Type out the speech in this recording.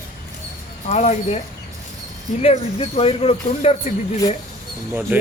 ಹಾಳಾಗಿದೆ. ಇಲ್ಲೇ ವಿದ್ಯುತ್ ವೈರ್ಗಳು ತುಂಡರಿಸಿ ಬಿದ್ದಿದೆ.